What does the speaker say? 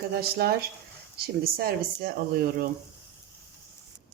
Arkadaşlar, şimdi servise alıyorum.